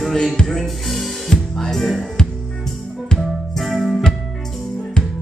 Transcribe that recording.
Drink my beer.